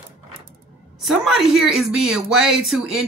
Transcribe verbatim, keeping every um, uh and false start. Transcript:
Somebody here is being way too